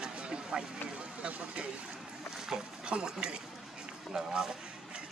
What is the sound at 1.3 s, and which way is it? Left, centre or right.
Speech, right.